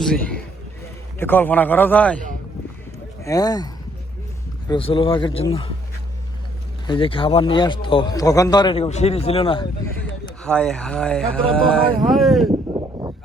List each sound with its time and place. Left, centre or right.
0.0 s a sound: centre
1.2 s speech: centre
3.2 s a man's voice: centre
4.7 s a man's voice: centre
6.8 s a man's voice: centre
10.4 s speech: centre
12.7 s a sound: centre